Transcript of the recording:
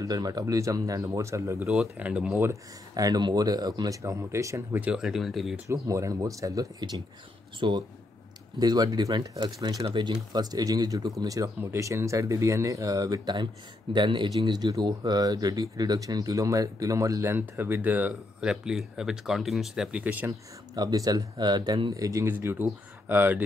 Metabolism and more cellular growth and more and more accumulation of mutation, which ultimately leads to more and more cellular aging. So these were the different explanation of aging. First, aging is due to accumulation of mutation inside the DNA with time. Then aging is due to reduction in telomere length with continuous replication of the cell. Then aging is due to